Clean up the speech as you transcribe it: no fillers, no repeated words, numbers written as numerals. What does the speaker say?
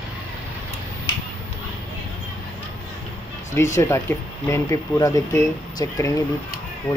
Series से हटा के मेन पे पूरा देख के चेक करेंगे भी। और।